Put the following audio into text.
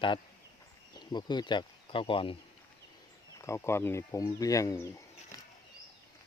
ตัด บ่คือจากคราวก่อน คราวก่อนนี่ผมเลี้ยง